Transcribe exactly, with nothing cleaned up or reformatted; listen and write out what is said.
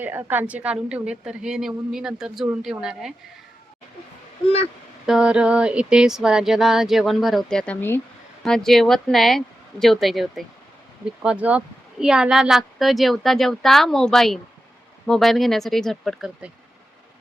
कालचे काढून ठेवलेत, तर हे नेऊन मी नंतर जुळून ठेवणार आहे. तर अ, इथे स्वराज्याला जेवण भरवते आता मी. हा जेवत नाही, जेवतंय जेवतंय, because of याला लागतं जेवता जेवता मोबाईल. मोबाईल घेण्यासाठी झटपट करतोय.